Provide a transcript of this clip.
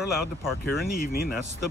Allowed to park here in the evening. That's the